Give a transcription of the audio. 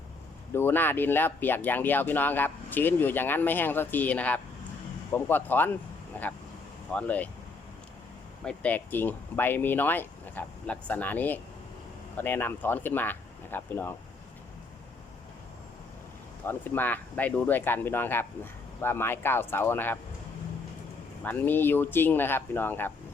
ดูหน้าดินแล้วเปียกอย่างเดียวพี่น้องครับ ชื้นอยู่อย่างนั้นไม่แห้งสักทีนะครับ ผมก็ถอนนะครับ ถอนเลย ไม่แตกกิ่งใบมีน้อยนะครับ ลักษณะนี้ ก็แนะนำถอนขึ้นมานะครับ พี่น้อง ถอนขึ้นมาได้ดูด้วยกันพี่น้องครับ ว่าไม้เก้าเสานะครับ มันมีอยู่จริงนะครับ พี่น้องครับ